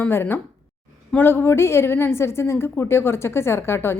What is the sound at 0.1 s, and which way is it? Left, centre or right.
A woman's voice, left.